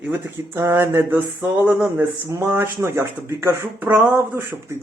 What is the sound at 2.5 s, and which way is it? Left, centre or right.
Speech, right.